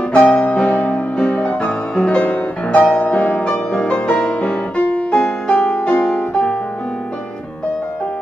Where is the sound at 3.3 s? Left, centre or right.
Centre.